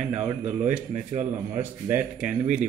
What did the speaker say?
Find out the lowest natural numbers that can be